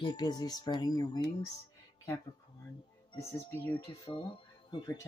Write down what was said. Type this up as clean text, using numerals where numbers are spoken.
Get busy spreading your wings, Capricorn. This is beautiful. Who protects.